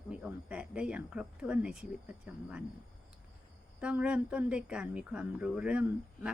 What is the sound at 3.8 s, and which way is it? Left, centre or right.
A woman's voice, centre.